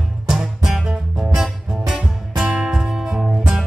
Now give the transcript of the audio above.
(no speech)